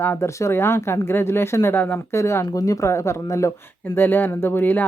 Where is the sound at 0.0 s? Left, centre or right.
Left.